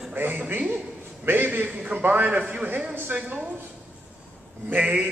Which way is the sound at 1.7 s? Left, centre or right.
Right.